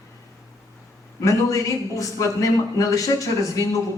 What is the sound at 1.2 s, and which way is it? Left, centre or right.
A man's voice, left.